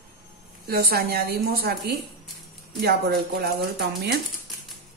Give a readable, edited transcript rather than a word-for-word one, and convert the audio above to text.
Los añadimos aquí, ya por el colador también.